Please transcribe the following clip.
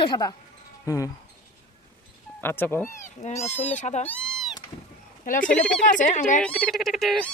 সাদা। আচ্ছা পাও। দেখেন, ওর শরীরে সাদা, তাহলে ওর শরীরে পোকা আছে। আমরা।